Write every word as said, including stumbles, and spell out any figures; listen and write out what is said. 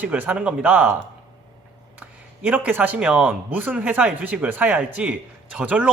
주식을 사는 겁니다. 이렇게 사시면 무슨 회사의 주식을 사야 할지 저절로.